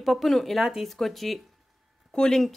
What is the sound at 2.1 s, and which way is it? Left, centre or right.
Speech, centre.